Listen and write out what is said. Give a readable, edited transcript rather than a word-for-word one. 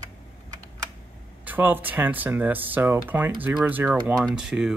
12 tenths in this, so 0.0012.